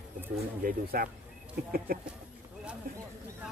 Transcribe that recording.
កំពូលនិយាយទូរស័ព្ទ។